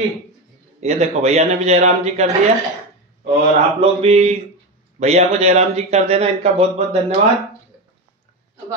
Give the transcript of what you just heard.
ये देखो भैया ने भी जयराम जी कर दिया और आप लोग भी भैया को जयराम जी कर देना। इनका बहुत बहुत धन्यवाद।